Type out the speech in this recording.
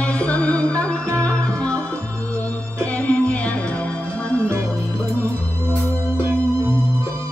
Xuân tan tác hoa phượng, em nghe lòng mang nỗi bâng khuâng.